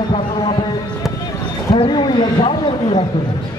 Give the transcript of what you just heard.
वहाँ पे ठहरी हुई है, जाम हो रही है रास्ते में।